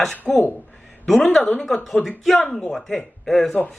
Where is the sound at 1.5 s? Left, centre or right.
Centre.